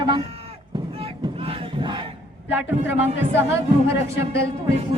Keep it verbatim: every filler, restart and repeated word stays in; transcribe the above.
क्रमांक प्लाटून क्रमांक सहा, गृहरक्षक दल, धुळे.